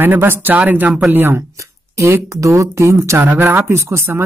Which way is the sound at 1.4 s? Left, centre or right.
Right.